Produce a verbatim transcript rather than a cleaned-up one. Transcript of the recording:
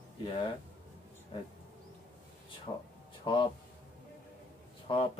Yeah. छ छ छ।